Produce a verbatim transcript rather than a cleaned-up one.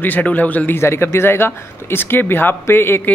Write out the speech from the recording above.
Reschedule है वो जल्दी ही जारी कर दिया जाएगा। तो इसके बिहाफ पे एक।